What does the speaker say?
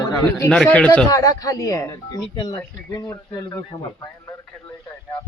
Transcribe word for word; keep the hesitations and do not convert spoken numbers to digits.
नरखेडचं. झाडाखाली आहे. मी त्यांना दोन वर्ष झालं.